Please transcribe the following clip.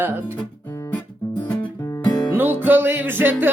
Ну, коли вже.